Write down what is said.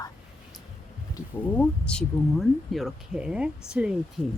그리고 지붕은 이렇게 슬레이팅.